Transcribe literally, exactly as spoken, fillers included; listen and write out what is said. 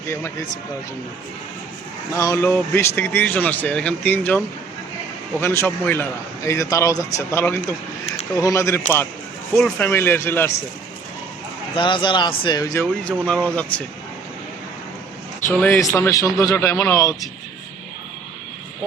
ওনাকে রিসিভ করার জন্য। না হলো বিশ থেকে তিরিশ জন আসছে, এখানে তিনজন, ওখানে সব মহিলারা। এই যে তারাও যাচ্ছে, তারাও কিন্তু ওনাদের part, full family চলে আসছে। যারা যারা আছে, ওই যে ওই যে ওনারাও যাচ্ছে। আসলে ইসলামের সৌন্দর্যটা এমন হওয়া উচিত।